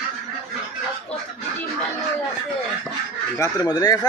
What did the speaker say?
কত ডিম বানিয়ে গেছে। গাতের মধ্যে নিয়ে গেছে।